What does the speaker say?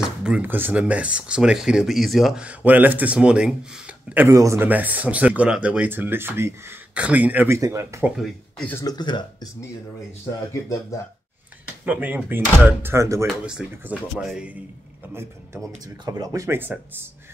Room because it's in a mess. So when I clean it, it'll be easier. When I left this morning, everywhere was in a mess. I'm so gone out their way to literally clean everything like properly. It just look at that. It's neat and arranged. So I give them that. Not me being turned away, obviously, because I've got my, I'm open. They want me to be covered up, which makes sense.